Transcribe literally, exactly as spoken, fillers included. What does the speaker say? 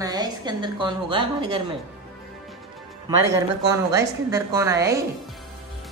आया इसके अंदर कौन होगा हमारे घर में? हमारे घर में कौन होगा इसके अंदर कौन आया ये?